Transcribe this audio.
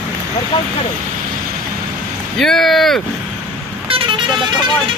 Workout करो। ये। चलो, come on.